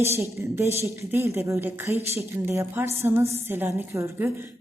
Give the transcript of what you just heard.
V şekli değil de böyle kayık şeklinde yaparsanız Selanik örgü.